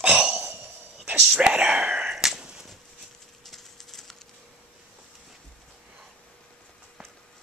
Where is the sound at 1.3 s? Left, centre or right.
Right.